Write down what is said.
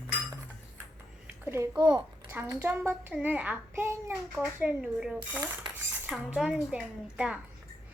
그리고 장전 버튼은 앞에 있는 것을 누르고 장전이 됩니다.